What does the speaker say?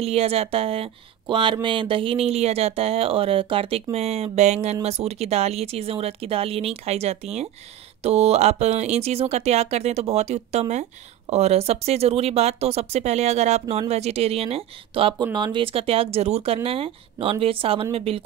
लिया जाता है, कुंवार में दही नहीं लिया जाता है और कार्तिक में बैंगन, मसूर की दाल, ये चीज़ें, उड़द की दाल, ये नहीं खाई जाती हैं। तो आप इन चीज़ों का त्याग कर दें तो बहुत ही उत्तम है। और सबसे ज़रूरी बात तो सबसे पहले अगर आप नॉन वेजिटेरियन हैं तो आपको नॉन वेज का त्याग ज़रूर करना है। नॉन वेज सावन में बिल्कुल।